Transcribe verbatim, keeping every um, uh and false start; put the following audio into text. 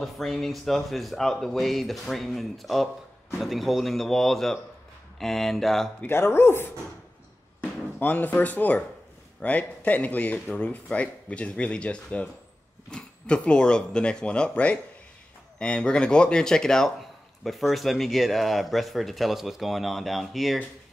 The framing stuff is out the way, the framing's up, nothing holding the walls up, and uh, we got a roof on the first floor, right? Technically the roof, right? Which is really just the, the floor of the next one up, right? And we're gonna go up there and check it out. But first, let me get uh, Bressford to tell us what's going on down here.